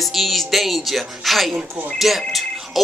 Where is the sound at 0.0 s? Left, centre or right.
Centre.